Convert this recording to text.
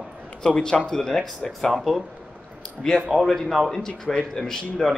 So we jump to the next example. We have already now integrated a machine learning